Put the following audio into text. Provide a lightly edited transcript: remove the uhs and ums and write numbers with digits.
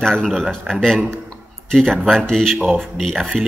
$1,000 and then take advantage of the affiliate.